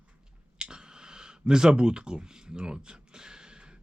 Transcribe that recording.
Незабудку. От.